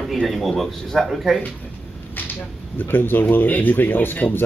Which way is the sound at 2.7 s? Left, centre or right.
Left.